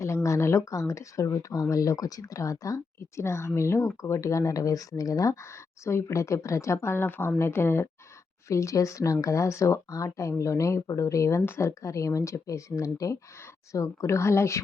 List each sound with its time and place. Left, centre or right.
0.0 s speech: left
11.7 s speech: left